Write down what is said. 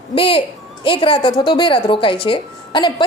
એક રાત અથવા તો 2 રાત રોકાય છે અને.